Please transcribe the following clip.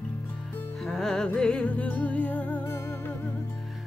Hallelujah.